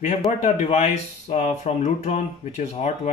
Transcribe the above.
We have got a device from Lutron which is hot